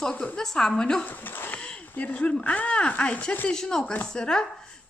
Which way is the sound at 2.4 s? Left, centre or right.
Left.